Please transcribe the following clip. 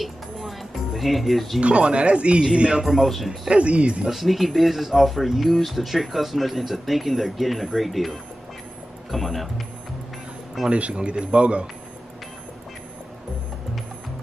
1. The hint is Gmail. Come on now, that's easy. Gmail promotions. That's easy. A sneaky business offer used to trick customers into thinking they're getting a great deal. Come on now. I wonder if she's gonna get this BOGO.